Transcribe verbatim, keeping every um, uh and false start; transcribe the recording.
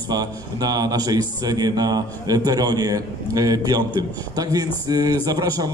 Na naszej scenie na peronie piątym. Tak więc zapraszam.